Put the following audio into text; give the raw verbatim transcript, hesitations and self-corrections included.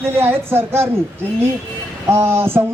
आहेत सरकारनी, ज्यांनी अं, संविधान.